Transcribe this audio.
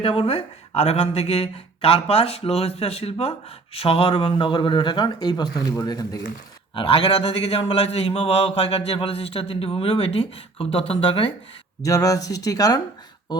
এটা বলবে। আর ওখান থেকে কার্পাস, লৌহ ইস্পাত শিল্প, শহর এবং নগর গড়ে ওঠার কারণ, এই প্রশ্নগুলি বলবে এখান থেকে। আর আগের অধ্যায় থেকে যেমন বলা হয়েছে হিমবাহ ক্ষয়কার্যের ফলে সৃষ্ট তিনটি ভূমিরূপ, এটি খুব অত্যন্ত দরকারি। জলপ্রপাত সৃষ্টির কারণ ও।